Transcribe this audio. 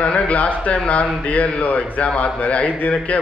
ನನಗೆ last time ನಾನು DL exam ಆದಮೇಲೆ 5 ದಿನಕ್ಕೆ.